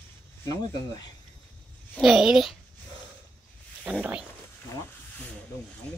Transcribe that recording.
Nóng hết cả người. Nghỉ đi. Ăn rồi. Nóng lắm. Mùa đông nóng.